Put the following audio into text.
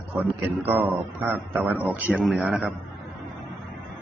ขอนแก่นก็ภาคตะวันออกเฉียงเหนือนะครับ